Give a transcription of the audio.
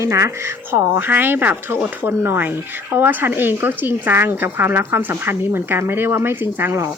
นะ ขอให้แบบเธออดทนหน่อย เพราะว่าฉันเองก็จริงจังกับความรักความสัมพันธ์นี้เหมือนกันไม่ได้ว่าไม่จริงจังหรอก